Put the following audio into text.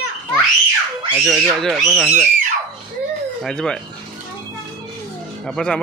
Ha, cepat, cepat, cepat. Pasang, cepat. Ha, cepat. Ha, pasang.